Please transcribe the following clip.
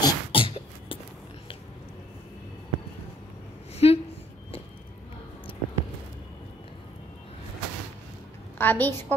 अभी इसको।